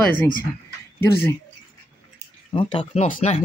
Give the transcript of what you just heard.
Давай, женщина, держи. Вот так, нос, на.